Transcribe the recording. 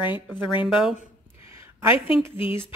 Right, of the rainbow. I think these